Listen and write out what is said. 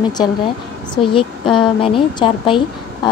में चल रहा है। सो ये मैंने चारपाई।